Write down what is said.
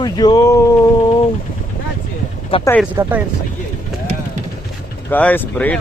ஐயோ, கட் ஆயிருச்சு, கட் ஆயிருச்சு. Guys, braid.